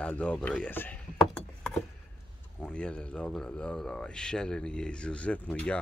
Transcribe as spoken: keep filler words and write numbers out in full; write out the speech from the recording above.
A dobro jede. On jede dobro, dobro. Ovaj šareni je izuzetno jak.